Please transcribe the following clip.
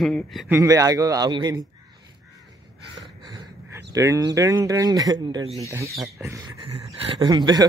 मैं आगे आऊंगा ही नहीं। Ton ton ton ton ton ton.